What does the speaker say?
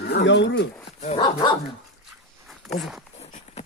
Yavru.